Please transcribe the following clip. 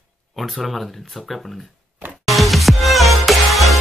ஒன்று சொல்ல மறந்துட்டேன், சப்ஸ்கிரைப் பண்ணுங்கள்.